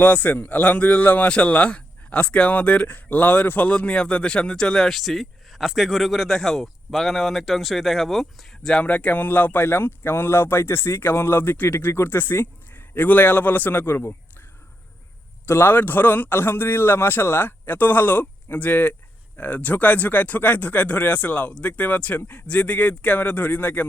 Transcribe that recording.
ভালো আছেন? আলহামদুলিল্লাহ মাশাল্লাহ। আজকে আমাদের লাউয়ের ফলন নিয়ে আপনাদের সামনে চলে আসছি। আজকে ঘুরে ঘুরে দেখাবো, বাগানে অনেকটা অংশই দেখাবো যে আমরা কেমন লাউ পাইলাম, কেমন লাউ পাইতেছি, কেমন লাউ বিক্রি টিক্রি করতেছি, এগুলাই আলাপ আলোচনা করব। তো লাউয়ের ধরন আলহামদুলিল্লাহ মাশাল্লাহ এত ভালো যে ঝোঁকায় ঝোঁকায় থোকায় থোকায় ধরে আছে লাউ। দেখতে পাচ্ছেন, যেদিকে ক্যামেরা ধরি না কেন।